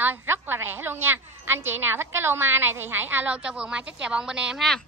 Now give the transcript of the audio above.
Ơi, rất là rẻ luôn nha. Anh chị nào thích cái lô mai này thì hãy alo cho vườn mai chích chà bông bên em ha.